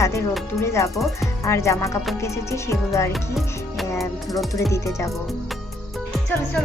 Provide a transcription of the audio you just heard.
ছাদে রোদ্দুরে যাব, আর জামা কাপড় কেচেছি সেগুলো আর কি রোদ্দুরে দিতে যাব। চলো চলো।